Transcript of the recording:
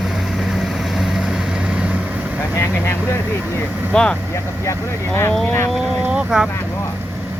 แห้งก็แห้งไปเลยพี่นี่ ว่า เปียกก็เปียกไปเลยดิ อ๋อ น้ำมีน้ำไปเลย ครับ ล้างล้อ